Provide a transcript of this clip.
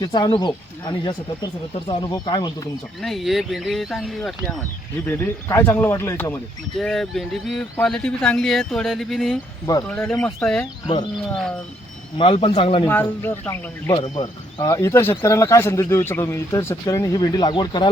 त्याचा अनुभव आणि ह्या 7777चा अनुभव काय म्हणतो तुमचा? नाही, हे भेंडी चांगली वाटली आम्हाला. ही भेंडी काय चांगलं वाटलं याच्यामध्ये? म्हणजे भेंडी बी क्वालिटी बी चांगली आहे, तोड्याली बी नाही. तोड्याला मस्त आहे आणि माल पण चांगला निघतो. माल दर चांगला आहे. बरं बरं इतर शेतकऱ्यांना काय संदेश देऊ इच्छिता तुम्ही? इतर शेतकऱ्यांनी ही भेंडी लागवड करायला?